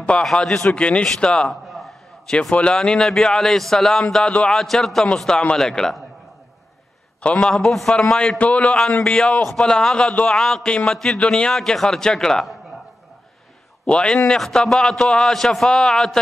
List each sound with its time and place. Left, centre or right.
0.2 s a man's voice: centre
1.5 s a sound: centre
2.5 s a man's voice: centre
7.3 s a man's voice: centre
13.8 s a man's voice: centre